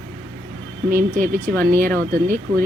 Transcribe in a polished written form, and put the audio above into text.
మేము చేపించి 1 ఇయర్ అవుతుంది. కూలింగ్.